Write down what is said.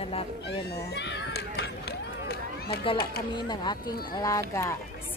Ayan o. Naggala kami ng aking alaga.